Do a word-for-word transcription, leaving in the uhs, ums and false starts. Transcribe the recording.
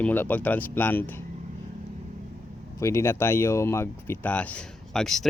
Simula pag-transplant, pwede na tayo magpitas. Pag